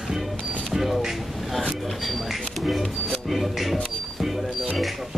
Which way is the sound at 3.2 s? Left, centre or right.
Centre.